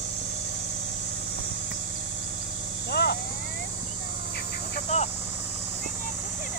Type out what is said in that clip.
자, 쳤다.